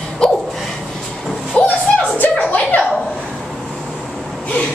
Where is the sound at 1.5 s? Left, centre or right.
Left.